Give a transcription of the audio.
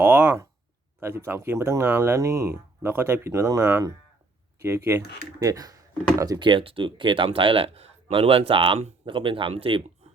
อ๋อ ใส่ 13K มาตั้งนานแล้วนี่ เราเข้าใจผิดมาตั้งนาน โอเคโอเค นี่ 30K K ตามไซส์แหละ มานุวัน3แล้วก็เป็น30